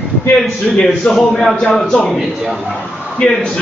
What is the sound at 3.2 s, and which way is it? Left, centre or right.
Speech, centre.